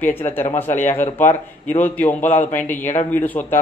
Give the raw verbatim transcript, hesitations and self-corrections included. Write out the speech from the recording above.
பேச்சில் திறமசாலியாக இருப்பார். இருபத்தி ஒன்பதாவது பாயிண்ட், இடம் வீடு சொத்தால்.